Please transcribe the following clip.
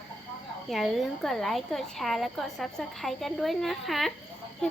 อย่าลืมกดไลค์ กดแชร์ และกด Subscribe กันด้วยนะคะ